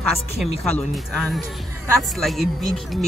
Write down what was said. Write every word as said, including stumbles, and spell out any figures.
has chemical on it, and that's like a big.